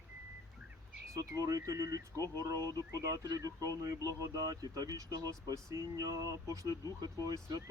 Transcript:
Сотворителю людського роду, подателю духовної благодаті та вічного спасіння, пошли Духа Твого Святого.